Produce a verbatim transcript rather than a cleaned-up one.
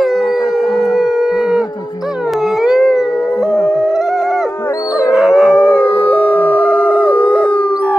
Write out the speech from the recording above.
(no speech)